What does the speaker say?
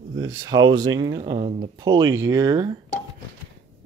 This housing on the pulley here.